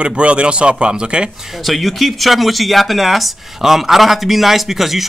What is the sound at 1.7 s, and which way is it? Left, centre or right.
Speech, centre.